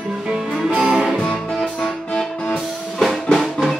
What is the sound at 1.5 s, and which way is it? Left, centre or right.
Music, centre.